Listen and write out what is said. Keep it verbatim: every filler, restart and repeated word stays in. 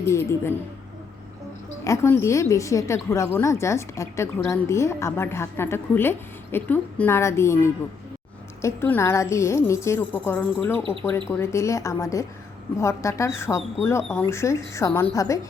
দিয়ে দিবেন। এখন দিয়ে বেশি একটা ঘোরাবো না, জাস্ট একটা ঘোরান দিয়ে আবার ঢাকনাটা খুলে একটু নাড়া দিয়ে নিব। একটু নাড়া দিয়ে নিচের উপকরণগুলো ওপরে করে দিলে আমাদের ভর্তাটার সবগুলো অংশই সমানভাবে।